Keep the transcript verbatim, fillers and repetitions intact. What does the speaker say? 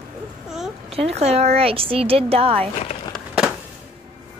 Technically alright, because you did die.